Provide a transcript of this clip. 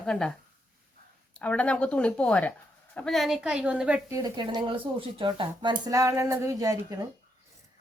കണ്ട, അവിടെ നമുക്ക് തുണി പോരാ. അപ്പം ഞാൻ ഈ കൈ ഒന്ന് വെട്ടിയെടുക്കണം, നിങ്ങൾ സൂക്ഷിച്ചോട്ടാ, മനസ്സിലാവണമെന്നത് വിചാരിക്കണ്.